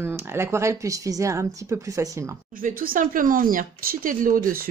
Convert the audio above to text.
l'aquarelle puisse fiser un petit peu plus facilement. Je vais tout simplement venir pchiter de l'eau dessus.